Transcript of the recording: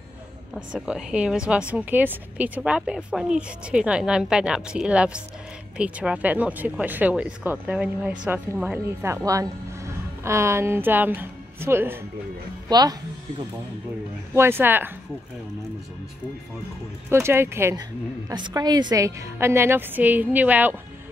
Also got here as well some kids Peter Rabbit for only 2.99. Ben absolutely loves Peter Rabbit. Not too quite sure what it's got there anyway, so I think I might leave that one. And so what? I think I'll buy it on Blu-ray. Why is that? 4K on Amazon's 45 quid. You're joking. That's crazy. And then obviously new out.